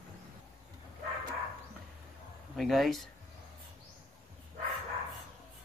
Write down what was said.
Okay guys.